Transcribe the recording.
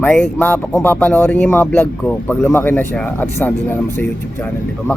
Kung papanoorin niyo yung mga vlog ko, pag lumaki na siya, at least nandun na naman sa YouTube channel, di ba?